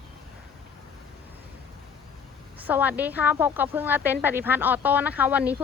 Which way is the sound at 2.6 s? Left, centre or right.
Centre.